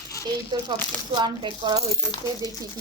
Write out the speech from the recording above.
এই তো সবকিছু আনপ্যাক করা হইতেছে, দেখি কি।